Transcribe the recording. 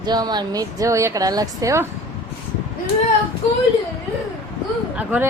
જો અમાર મિત જો એકડા લખશે હો. આ ઘરે.